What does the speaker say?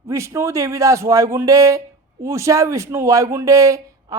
Vishnu Devidas Waygunde, Usha Vishnu Waygunde.